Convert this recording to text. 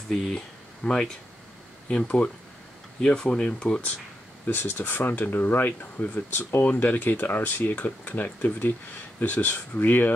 The mic input, earphone inputs. This is the front and the right with its own dedicated RCA connectivity. This is rear.